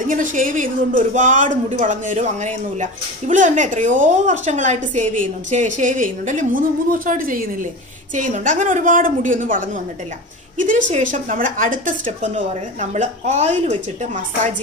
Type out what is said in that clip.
ഇങ്ങനെ ഷേവ് ചെയ്തതുകൊണ്ട് ഒരുപാട് മുടി വളർന്നു വരും അങ്ങനെയൊന്നുമില്ല. ഇവള് തന്നെ എത്രയോ വർഷങ്ങളായിട്ട് ഷേവ് ചെയ്യുന്നുണ്ട് അല്ലേ? മൂന്ന് വർഷമായിട്ട് ചെയ്യുന്നുണ്ട്. അങ്ങനെ ഒരുപാട് മുടിയൊന്നും വളർന്നു വന്നിട്ടില്ല. ഇതിനുശേഷം നമ്മുടെ അടുത്ത സ്റ്റെപ്പ് എന്ന് പറയുന്നത് നമ്മൾ ഓയിൽ വെച്ചിട്ട് മസാജ്.